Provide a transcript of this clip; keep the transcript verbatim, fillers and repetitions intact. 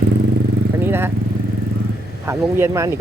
ทางนี้นะฮะ ผ่านวงเวียนมานี่